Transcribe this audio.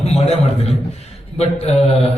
ಮಾಡೇ ಮಾಡ್ತೀನಿ. ಬಟ್.